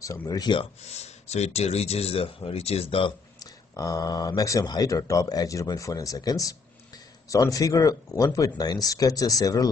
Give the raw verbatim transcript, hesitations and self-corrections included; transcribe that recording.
Somewhere here. So it reaches the reaches the uh, maximum height or top at zero point four nine seconds. So on figure one point nine, sketch several